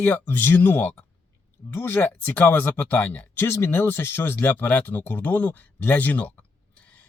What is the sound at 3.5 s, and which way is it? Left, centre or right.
Speech, left.